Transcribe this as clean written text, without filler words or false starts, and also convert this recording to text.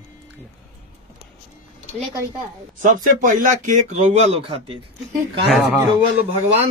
ले करी का। सबसे पहला केक रउआ लोग खातिर, काहे से कि रउआ लोग भगवान।